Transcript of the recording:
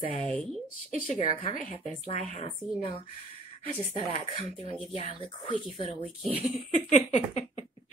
Sage. It's your girl, Cara at Hefner's Lighthouse. You know, I just thought I'd come through and give y'all a little quickie for the weekend.